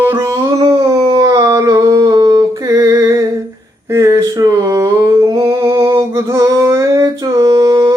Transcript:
অরুণ আলোকে এসো মুগ্ধ।